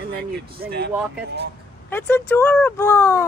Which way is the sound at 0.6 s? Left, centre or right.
Right.